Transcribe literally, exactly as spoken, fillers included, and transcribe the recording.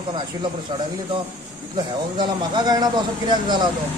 नाशिल्लो, पूण सडनली तो इतलो हेवक जाला, म्हाका कळना तो असो कित्याक जाला तो.